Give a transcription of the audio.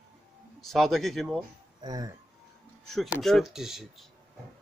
Sağdaki kim o? Evet. Şu kim şu? Dört kişi.